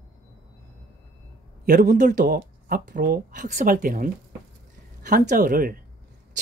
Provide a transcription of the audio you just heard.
여러분들도 앞으로 학습할 때는 한자어를